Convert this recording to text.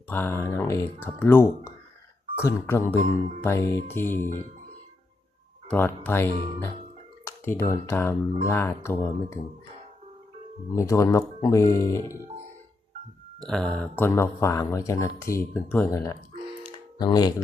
พานางเอกกับลูก ขึ้นเครื่องบินไปที่ ปลอดภัยนะ ที่โดนตามล่าตัวไม่ถึง มีโดนมามี คนมาฝางไว้เจ้าหน้าที่เพื่อนๆกันแหละ นางเอก